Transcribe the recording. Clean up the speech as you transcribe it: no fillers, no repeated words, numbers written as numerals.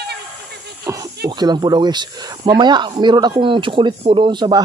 Okay lang po daw guys. Mamaya, meron akong chocolate po doon sa bahay.